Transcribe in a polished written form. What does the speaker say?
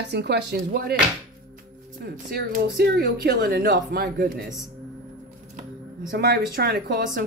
Asking questions, what if? Serial killing enough, my goodness. Somebody was trying to cause some